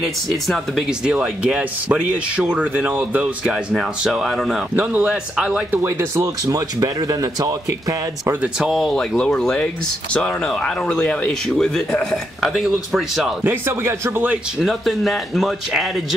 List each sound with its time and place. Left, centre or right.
0.0 s speech: centre
1.0 s speech: centre
3.7 s speech: centre
5.7 s speech: right
6.4 s speech: right
8.6 s speech: centre
13.4 s speech: right
14.6 s speech: centre